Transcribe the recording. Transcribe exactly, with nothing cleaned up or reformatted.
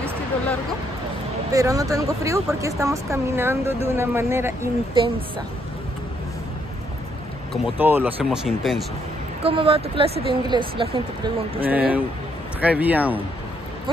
Vestido largo, pero no tengo frío porque estamos caminando de una manera intensa. Como todo lo hacemos intenso. ¿Cómo va tu clase de inglés? La gente pregunta. Eh, très bien.